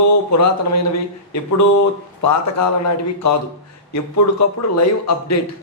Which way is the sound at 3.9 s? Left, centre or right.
Left.